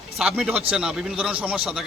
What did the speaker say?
Submit হচ্ছে না, বিভিন্ন ধরনের সমস্যা থাকে।